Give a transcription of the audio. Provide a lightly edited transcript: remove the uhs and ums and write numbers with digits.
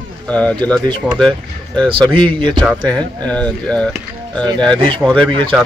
जिलाधीश महोदय सभी ये चाहते हैं, न्यायाधीश महोदय भी ये चाहते।